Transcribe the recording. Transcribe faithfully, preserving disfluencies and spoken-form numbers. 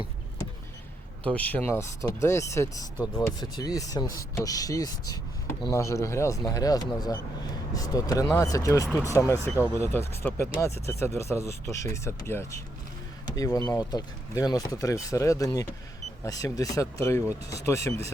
Товщина сто десять, сто двадцять вісім, сто шість. Вона ж, говорю, грязна, грязна за сто тринадцять. І ось тут саме цікаво буде так сто п'ятнадцять, це ця дверь зразу сто шістдесят п'ять. І вона отак дев'яносто три всередині, а сімдесят три, от сто сімдесят.